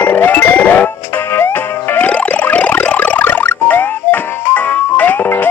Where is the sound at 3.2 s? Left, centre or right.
Left.